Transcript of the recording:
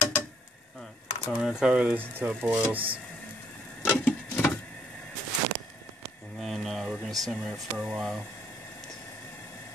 Alright, so I'm going to cover this until it boils. And then we're going to simmer it for a while.